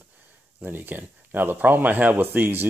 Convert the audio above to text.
And then you can. Now the problem I have with these